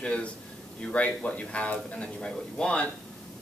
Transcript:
Is you write what you have and then you write what you want.